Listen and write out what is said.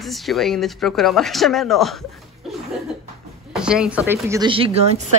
Desistiu ainda de procurar uma caixa menor. Gente, só tem pedido gigante.